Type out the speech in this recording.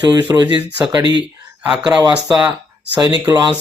24 रोजी सकाळी 11 वाजता सैनिक लॉन्स.